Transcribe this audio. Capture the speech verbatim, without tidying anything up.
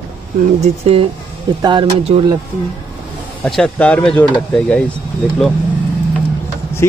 जिससे तार में जोर लगती है। अच्छा, तार में जोर लगता है गाइस, देख लो।